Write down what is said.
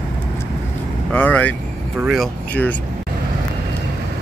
All right, for real. Cheers.